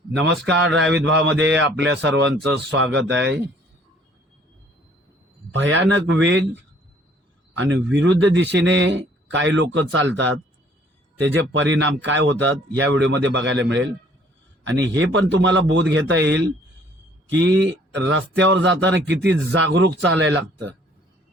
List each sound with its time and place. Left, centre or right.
0.1 s a man's voice: right
5.5 s speech: right
7.9 s speech: right